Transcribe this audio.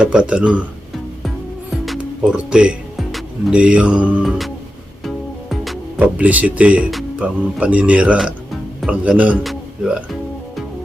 Dapat ano, korte, hindi yung publicity, pang paninira, parang ganon, di ba?